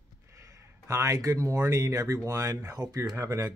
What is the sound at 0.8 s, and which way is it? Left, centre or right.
Speech, right.